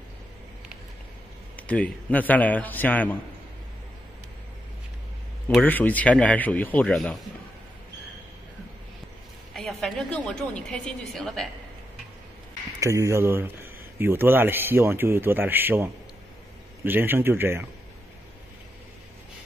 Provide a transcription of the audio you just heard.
对，那咱俩相爱吗？我是属于前者还是属于后者呢？哎呀，反正跟我中你开心就行了呗。这就叫做有多大的希望就有多大的失望，人生就这样。